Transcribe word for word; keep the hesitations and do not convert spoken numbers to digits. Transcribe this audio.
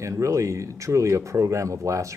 And really, truly a program of last